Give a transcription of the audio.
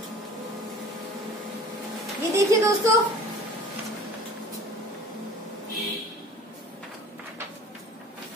ये देखिए दोस्तों।